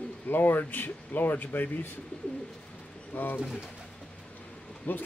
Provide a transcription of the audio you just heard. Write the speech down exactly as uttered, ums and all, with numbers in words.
Large, large babies. Um, looks